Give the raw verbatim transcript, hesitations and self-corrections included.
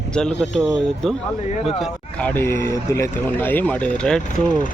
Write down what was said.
జల్లికట్టు ఎద్దు. ఓకే, కాడి ఎద్దులు అయితే ఉన్నాయి. మరి రేటు.